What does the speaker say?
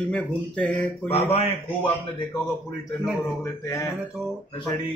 में घूमते हैं कोई बाबाएं खूब आपने देखा होगा, पूरी ट्रेनों को रोक लेते हैं। मैंने तो नशेड़ी।